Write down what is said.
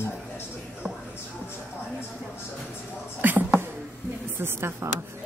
Is the stuff off?